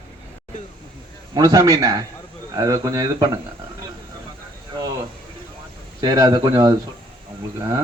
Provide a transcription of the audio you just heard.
முனுசாமி என்ன அதை கொஞ்சம் இது பண்ணுங்க. ஓ சரி, அதை கொஞ்சம் உங்களுக்கு.